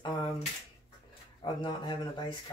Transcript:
Of not having a base coat.